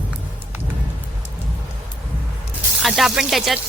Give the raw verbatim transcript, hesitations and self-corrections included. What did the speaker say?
आता आपण त्याच्यात.